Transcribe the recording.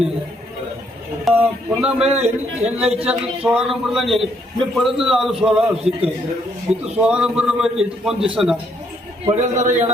पुन्हा मी यांना विचारलं, 16 नंबरला नेले. मी परतच आलो 16 इथं. 16 नंबरला बघितलं, इथं कोण दिसेना. पडेल जरा येडा.